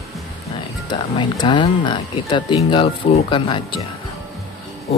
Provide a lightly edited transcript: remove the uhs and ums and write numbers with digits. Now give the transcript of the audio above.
Nah, kita mainkan. Nah, kita tinggal fullkan aja.